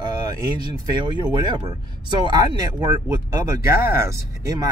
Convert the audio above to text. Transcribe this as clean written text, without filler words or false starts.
engine failure, whatever. So I network with other guys in my